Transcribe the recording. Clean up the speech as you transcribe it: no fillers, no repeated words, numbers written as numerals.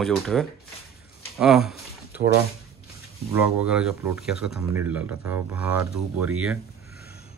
मुझे उठे हुए थोड़ा ब्लॉग वगैरह जो अपलोड किया उसका थंबनेल डाल रहा था। बाहर धूप हो रही है।